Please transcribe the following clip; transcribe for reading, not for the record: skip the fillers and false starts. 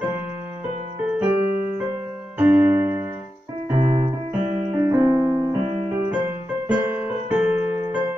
(no speech)